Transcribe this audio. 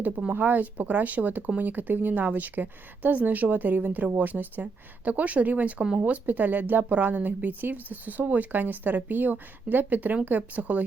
Допомагають покращувати комунікативні навички та знижувати рівень тривожності. Також у Рівенському госпіталі для поранених бійців застосовують каністерапію для підтримки психологічного.